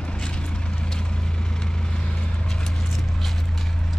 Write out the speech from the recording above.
(no speech)